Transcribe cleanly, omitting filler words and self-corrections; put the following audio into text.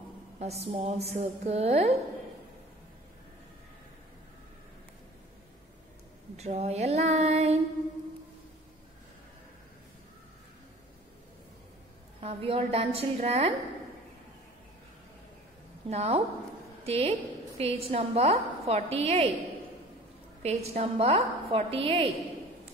A small circle. Draw a line. Have you all done, children? Now take page number 48. Page number 48.